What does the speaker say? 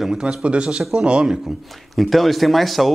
Muito mais poder socioeconômico. Então, eles têm mais saúde.